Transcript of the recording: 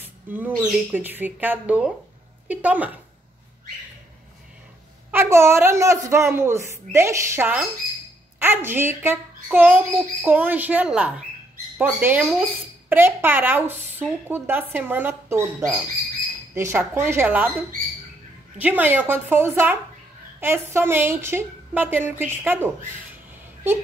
No liquidificador e tomar. Agora nós vamos deixar a dica como congelar. Podemos preparar o suco da semana toda. Deixar congelado. De manhã, quando for usar, é somente bater no liquidificador.